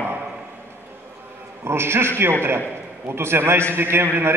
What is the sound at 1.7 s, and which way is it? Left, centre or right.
A man's voice, right.